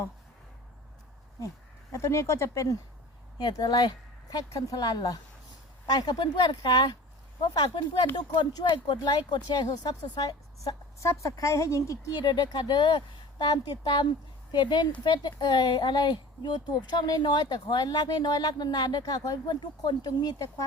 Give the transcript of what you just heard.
นี่แล้วตัวนี้ก็จะเป็น เห็ดอะไรแท็กคันทลันเหรอ ไปค่ะเพื่อนๆค่ะก็ฝากเพื่อนๆทุกคนช่วยกดไลค์กดแชร์กด subscribe ให้หญิงกิกกี้ด้วยเด้อค่ะเด้อตามติดตามเพจในเฟซอะไร YouTube ช่องน้อยๆแต่ขอให้รักน้อยๆรักนานๆด้วยค่ะขอให้เพื่อนทุกคนจงมีแต่ความ